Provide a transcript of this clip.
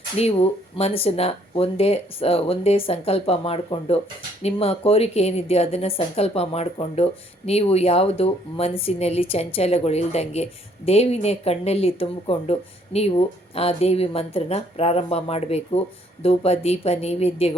ನೀವು ಮನಸ್ಸನ್ನು ಒಂದೇ ಸಂಕಲ್ಪ ಮಾಡಿಕೊಂಡು, ನಿಮ್ಮ ಕೋರಿಕೆ ಏನಿದೆಯೋ ಅದನ್ನು ಸಂಕಲ್ಪ ಮಾಡಿಕೊಂಡು, ನೀವು ಯಾವುದು ಮನಸ್ಸಿನಲ್ಲಿ ಚಂಚಲಗಳಿಲ್ದಂಗೆ ದೇವಿನೇ ಕಣ್ಣಲ್ಲಿ ತುಂಬಿಕೊಂಡು ನೀವು ಆ ದೇವಿ ಮಂತ್ರನ ಪ್ರಾರಂಭ ಮಾಡಬೇಕು. ಧೂಪ ದೀಪ ನೈವೇದ್ಯಗಳು.